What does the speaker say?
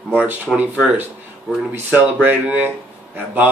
March 21st. We're going to be celebrating it at